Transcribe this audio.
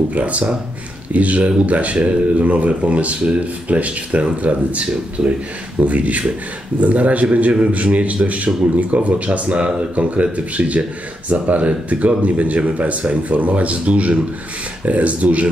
Współpraca i że uda się nowe pomysły wpleść w tę tradycję, o której mówiliśmy. Na razie będziemy brzmieć dość ogólnikowo, czas na konkrety przyjdzie za parę tygodni, będziemy Państwa informować z dużym